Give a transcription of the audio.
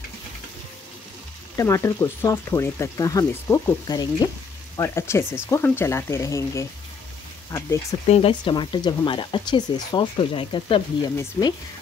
टमाटर को सॉफ्ट होने तक का हम इसको कुक करेंगे और अच्छे से इसको हम चलाते रहेंगे। आप देख सकते हैं गाइस, टमाटर जब हमारा अच्छे से सॉफ्ट हो जाएगा तभी हम इसमें